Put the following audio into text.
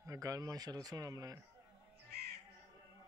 گھر ماشاءاللہ سوہنا بنایا۔